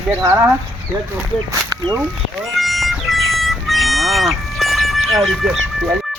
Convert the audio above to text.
બે સારા હા? એવું? હા. આ રીતે.